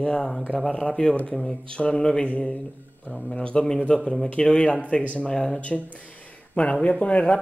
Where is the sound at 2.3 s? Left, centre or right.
Left.